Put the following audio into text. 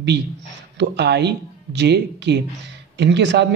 B, तो आई जे के, इनके साथ में।